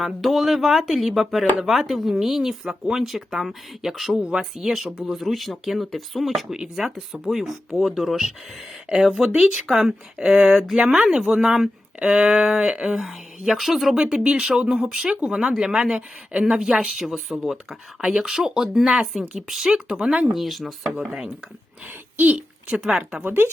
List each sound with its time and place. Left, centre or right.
0.0 s speech: centre
4.1 s speech: centre
4.5 s speech: centre
10.8 s speech: right
11.9 s speech: centre
12.9 s speech: centre
14.0 s speech: centre
17.0 s speech: centre
18.0 s speech: centre
20.3 s speech: centre
21.8 s speech: right
22.7 s speech: centre
23.2 s speech: right